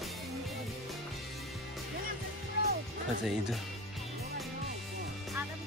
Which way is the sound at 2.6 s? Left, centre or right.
Left.